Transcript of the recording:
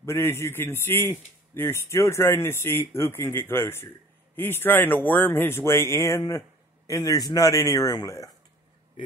But as you can see, they're still trying to see who can get closer. He's trying to worm his way in, and there's not any room left.